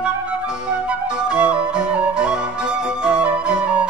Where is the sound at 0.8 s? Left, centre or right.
Right.